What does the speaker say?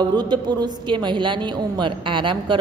વૃદ્ધ પુરુષ કે મહિલાની ઉંમર આરામ.